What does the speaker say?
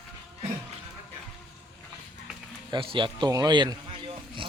ก็เสียตรงแล้วเย็น